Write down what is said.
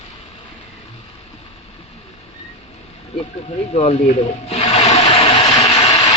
একটুখানি জল দিয়ে দেবো।